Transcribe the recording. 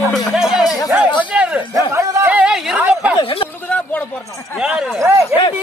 உனக்குதான் போட போறேன். யாரு?